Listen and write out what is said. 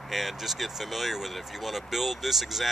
And just get familiar with it. If you want to build this exact